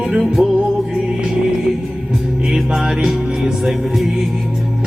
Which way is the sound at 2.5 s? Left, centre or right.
Centre.